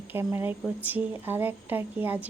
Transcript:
ক্যামেরায় করছি। আর একটা কি আজ।